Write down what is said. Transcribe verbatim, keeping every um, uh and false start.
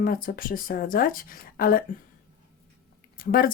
Ma co przesadzać, ale bardzo.